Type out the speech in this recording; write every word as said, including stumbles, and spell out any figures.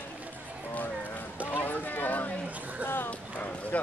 Oh yeah. Oh, it's gone. Oh.